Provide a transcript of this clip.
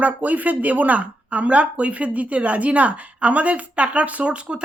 কৈফিয়ত দেবো না, আমরা কৈফিয়ত দিতে রাজি না। আমাদের টাকার সোর্স কোথায়?